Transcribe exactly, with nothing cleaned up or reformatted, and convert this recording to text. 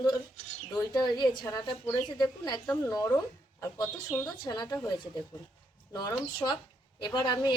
দইটা ইয়ে ছানাটা পড়েছে দেখুন, একদম নরম, আর কত সুন্দর ছানাটা হয়েছে দেখুন, নরম সফট। এবার আমি।